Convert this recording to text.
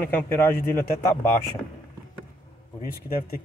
Que a amperagem dele até tá baixa. Por isso que deve ter